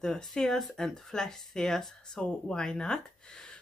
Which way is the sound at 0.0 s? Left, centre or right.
Centre.